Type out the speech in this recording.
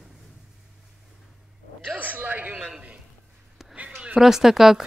Просто как